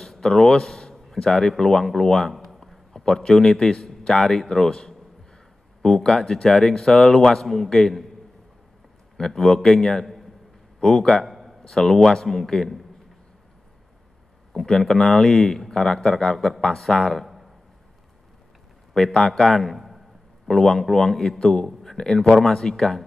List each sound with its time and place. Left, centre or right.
0.0 s a man's voice: centre
2.3 s a sound: centre
2.9 s a man's voice: centre
9.1 s a man's voice: centre
11.2 s a sound: centre
11.6 s speech: centre
14.5 s speech: centre
19.1 s a man's voice: centre
20.4 s a man's voice: centre
21.4 s speech: centre